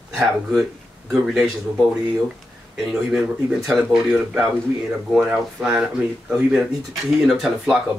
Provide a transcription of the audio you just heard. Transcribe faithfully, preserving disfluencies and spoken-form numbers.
Having good good relations with Bodil. And you know, he been he been telling Bodil about me. We end up going out flying. I mean, he been he, he ended up telling Flocka.